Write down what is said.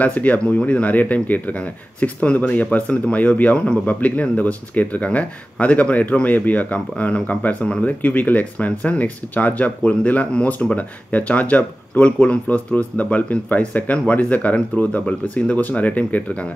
Velocity of moving இது நிறைய time கேட்டிருக்காங்க. சிக்ஸ்த் வந்து பார்த்தீங்கன்னா பர்சன் வித் மயோபியாவும் நம்ம பப்ளிக்லேயும் இந்த கொஸ்டின்ஸ் கேட்டிருக்காங்க. அதுக்கப்புறம் ஹெட்ரோமயோபியா நம்ம கம்பேரிசன் பண்ணும்போது cubical expansion, next charge of coulomb, இதெல்லாம் most important. Charge of 12 coulomb flows through the bulb in 5 second, what is the current through the bulb? So இந்த கொஸ்டின் நிறைய டைம் கேட்டிருக்காங்க.